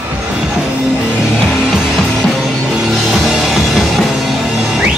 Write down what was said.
(no speech)